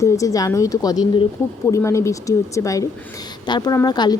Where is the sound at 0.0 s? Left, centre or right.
Centre.